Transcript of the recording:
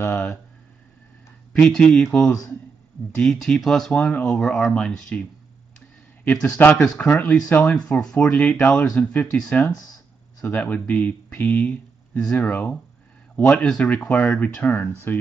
PT equals DT plus 1 over R minus G. If the stock is currently selling for $48.50, so that would be P0, what is the required return? So